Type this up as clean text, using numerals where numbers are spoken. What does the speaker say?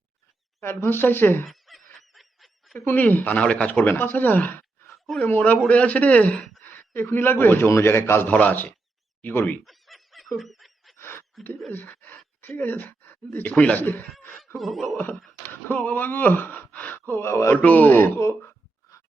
Advance চাইছে এখুনি। তা না হলে কাজ করবে না। 5,000? ওরে মরা পড়ে আছে রে, এখুনি লাগবে। ও বলছে অন্য জায়গায় কাজ ধরা আছে, কি করবি? ঠিক আছে, ঠিক আছে, দিচ্ছি, এক্ষুনি লাগবে। ও বাবা, ও বাবা গো, ও বাবা। পল্টু। ও।